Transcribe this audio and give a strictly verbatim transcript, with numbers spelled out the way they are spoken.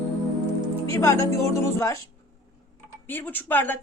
Bir bardak yoğurdumuz var. Bir buçuk bardak.